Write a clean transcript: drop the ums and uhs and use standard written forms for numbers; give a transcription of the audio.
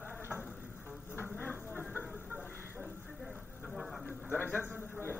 Does that make sense? Yeah.